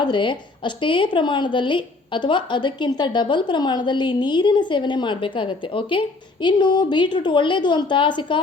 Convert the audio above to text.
ಆದರೆ ಅಷ್ಟೇ ಪ್ರಮಾಣದಲ್ಲಿ ಅಥವಾ ಅದಕ್ಕಿಂತ ಡಬಲ್ ಪ್ರಮಾಣದಲ್ಲಿ ನೀರಿನ ಸೇವನೆ ಮಾಡಬೇಕಾಗತ್ತೆ. ಓಕೆ, ಇನ್ನು ಬೀಟ್ರೂಟ್ ಒಳ್ಳೆಯದು ಅಂತ.